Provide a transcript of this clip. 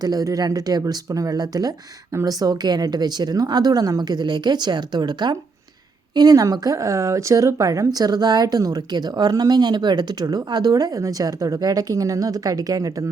ഒരു 2 table spoon വെള്ളത്തിൽ നമ്മൾ സോക്ക് ചെയ്യാനായിട്ട് വെച്ചിരുന്നു. അതുകൂടെ നമുക്കിതിലേക്ക് ചേർത്ത് കൊടുക്കാം. ഇനി നമുക്ക് ചെറുപഴം ചെറുതായിട്ട് നുറുക്കിയത് ഒരെണ്ണമേ ഞാനിപ്പോൾ എടുത്തിട്ടുള്ളൂ, അതുകൂടെ ഒന്ന് ചേർത്ത് കൊടുക്കുക. ഇടയ്ക്ക് ഇങ്ങനെ ഒന്ന് അത് കടിക്കാൻ കിട്ടുന്ന.